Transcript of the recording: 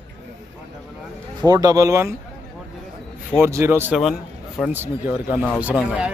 411407. Friends, మీకు ఎవరికైనా అవసరంగా.